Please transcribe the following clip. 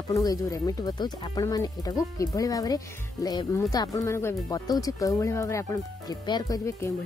ଆପଣଙ୍କୁ ଏଇ ଯେଉଁ ରେମିଡି ବତାଉଛି, ଆପଣମାନେ ଏଇଟାକୁ କିଭଳି ଭାବରେ, ମୁଁ ତ ଆପଣମାନଙ୍କୁ ଏବେ ବତାଉଛି କେଉଁଭଳି ଭାବରେ ଆପଣ ପ୍ରିପେୟାର କରିବେ, କେଉଁଭଳି।